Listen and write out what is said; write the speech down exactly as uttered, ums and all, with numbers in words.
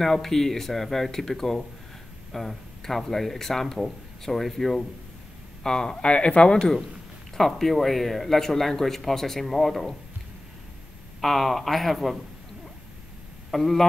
L P is a very typical uh, kind of like example. So if you, uh, I, if I want to kind of build a natural language processing model, uh, I have a, a